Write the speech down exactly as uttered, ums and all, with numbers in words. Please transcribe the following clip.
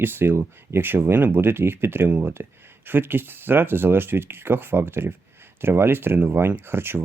І силу, якщо ви не будете їх підтримувати. Швидкість втрати залежить від кількох факторів: тривалість тренувань, харчування.